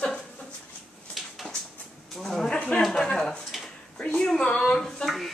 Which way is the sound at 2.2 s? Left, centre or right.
Centre.